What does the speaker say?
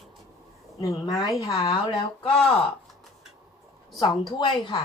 หนึ่งไม้เท้าแล้วก็ สองถ้วยค่ะ